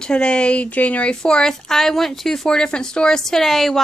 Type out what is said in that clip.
Today, January 4th, I went to 4 different stores today.